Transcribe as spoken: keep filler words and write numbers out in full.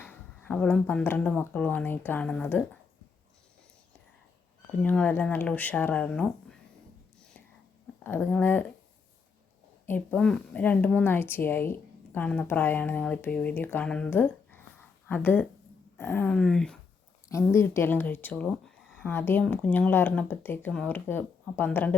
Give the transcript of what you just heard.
അവളും പന്ത്രണ്ട് മക്കളുമാണ് ഈ കാണുന്നത്. കുഞ്ഞുങ്ങളെല്ലാം നല്ല ഉഷാറായിരുന്നു. അതുങ്ങൾ ഇപ്പം രണ്ട് മൂന്നാഴ്ചയായി കാണുന്ന പ്രായമാണ് നിങ്ങളിപ്പോൾ ഈ വീഡിയോ കാണുന്നത്. അത് എന്ത് കിട്ടിയാലും കഴിച്ചോളും. ആദ്യം കുഞ്ഞുങ്ങളായിരുന്നപ്പോഴത്തേക്കും അവർക്ക് പന്ത്രണ്ട്.